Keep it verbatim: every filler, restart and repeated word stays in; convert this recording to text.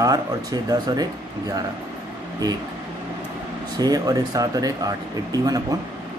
और छः दस और एक ग्यारह, एक छः और एक सात और एक आठ, eighty one upon.